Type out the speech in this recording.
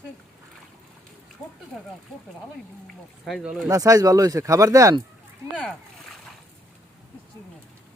ছোট্ট থাকা, ছোট্ট ভালোই। সাইজ ভালো। না, সাইজ ভালো হয়েছে। খাবার দেন? না, কিচ্ছু না।